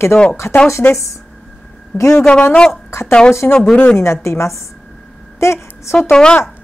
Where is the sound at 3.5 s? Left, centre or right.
Centre.